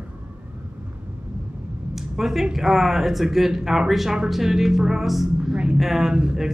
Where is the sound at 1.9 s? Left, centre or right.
Centre.